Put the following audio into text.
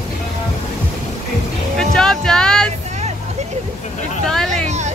Good job, Jazz. He's styling.